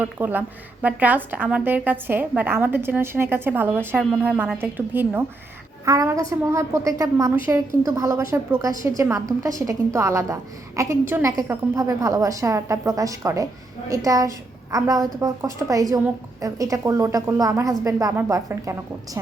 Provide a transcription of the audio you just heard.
করলাম। But trust আমাদের কাছে, বাট আমাদের জেনারেশনের কাছে ভালোবাসার মনে হয় মানাটা একটু ভিন্ন। আর আমার কাছে মনে হয় প্রত্যেকটা মানুষের কিন্তু ভালোবাসার প্রকাশের যে মাধ্যমটা সেটা কিন্তু আলাদা। এক একজন এক এক রকমভাবে ভালোবাসাটা প্রকাশ করে। এটা আমরা হয়তো বা কষ্ট পাই যে অমুক এটা করলো ওটা করলো, আমার হাজব্যান্ড বা আমার বয়ফ্রেন্ড কেন করছে।